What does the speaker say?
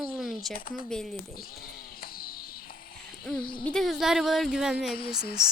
Vurmayacak mı belli değil. Bir de hızlı arabalara güvenmeyebilirsiniz.